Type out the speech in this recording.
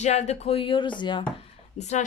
Jelde koyuyoruz ya. Mesela.